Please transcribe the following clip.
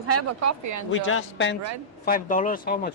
Have a coffee and We just spent bread. $5. How much?